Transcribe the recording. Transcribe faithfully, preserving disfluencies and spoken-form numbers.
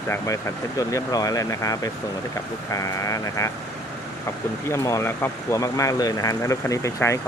จากบริษัทเพชรยนต์เรียบร้อยแล้วนะฮะไปส่งรถให้กับลูกค้านะฮะ ขอบคุณพี่อมรและครอบครัวมากๆเลยนะฮะและรถคันนี้ไปใช้